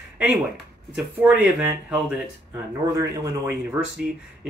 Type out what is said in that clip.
Anyway, it's a 4-day event held at Northern Illinois University in